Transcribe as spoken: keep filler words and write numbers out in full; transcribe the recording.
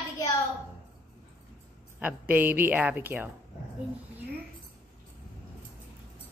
Abigail. A baby Abigail. In here?